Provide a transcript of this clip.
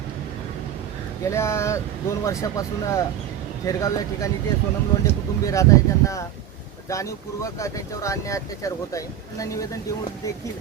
गेल्या 2 वर्षापासून थेरगाव या ठिकाणी जे सोनम लोंढे कुटुंबीय राहत आहे, त्यांना जाणीवपूर्वक त्यांच्यावर अन्याय अत्याचार होत आहे. त्यांना निवेदन देऊन देखील.